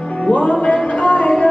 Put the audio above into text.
我们爱。